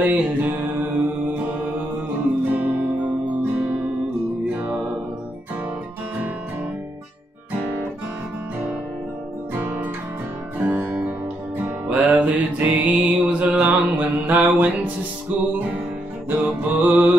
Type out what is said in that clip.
Well, the day was long when I went to school. The book.